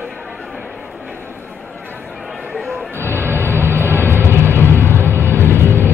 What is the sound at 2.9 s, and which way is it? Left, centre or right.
Music, right.